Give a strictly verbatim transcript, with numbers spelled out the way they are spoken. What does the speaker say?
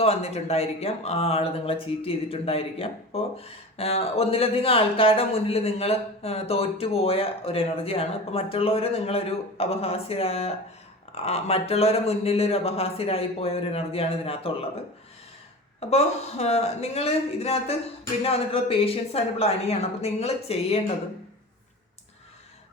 വന്നിട്ടുണ്ടായിരിക്കാം, ആ ആൾ നിങ്ങളെ ചീറ്റ് ചെയ്തിട്ടുണ്ടായിരിക്കാം. അപ്പോൾ ഒന്നിലധികം ആൾക്കാരുടെ മുന്നിൽ നിങ്ങൾ തോറ്റുപോയ ഒരു എനർജിയാണ്. അപ്പോൾ മറ്റുള്ളവർ നിങ്ങളൊരു അപഹാസ്യരായ, മറ്റുള്ളവരുടെ മുന്നിലൊരു അപഹാസ്യരായി പോയ ഒരു എനർജിയാണ് ഇതിനകത്തുള്ളത്. അപ്പോൾ നിങ്ങൾ ഇതിനകത്ത് പിന്നെ വന്നിട്ടുള്ള patients and planning ആണ്. അപ്പോൾ നിങ്ങൾ ചെയ്യേണ്ടത്